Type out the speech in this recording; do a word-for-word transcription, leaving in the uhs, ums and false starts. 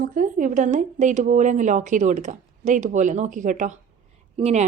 നമുക്ക് ഇവിടെ നിന്ന് ദേ ഇതുപോലെ അങ്ങ് ലോക്ക് ചെയ്ത് കൊടുക്കാം. ദേ ഇതുപോലെ നോക്കിക്കോട്ടോ, ഇങ്ങനെയാണ്.